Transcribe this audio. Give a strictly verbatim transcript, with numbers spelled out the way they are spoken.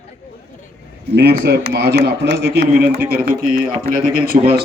मीर साहेब महाजन, आपणास देखील विनंती करतो की आपल्या देखील शुभ.